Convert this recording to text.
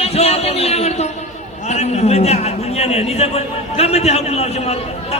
નહીં આવડતો. અરે ગમે ત્યાં આ દુનિયાને એની છે કોઈ ગમે ત્યાં હગું લાવશે મારું.